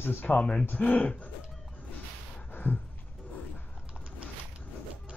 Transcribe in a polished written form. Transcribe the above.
Comment.